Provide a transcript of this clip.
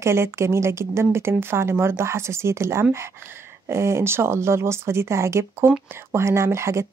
أكلات جميلة جدا بتنفع لمرضى حساسية القمح. إن شاء الله الوصفة دي تعجبكم، وهنعمل حاجات.